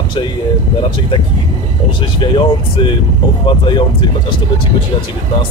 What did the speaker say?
Raczej taki orzeźwiający, ochładzający, chociaż to będzie godzina 19.